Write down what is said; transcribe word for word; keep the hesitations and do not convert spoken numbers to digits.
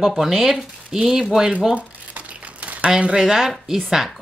A poner y vuelvo a enredar y saco.